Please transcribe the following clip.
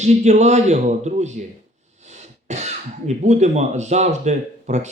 Діла Його, друзі, і будемо завжди працювати.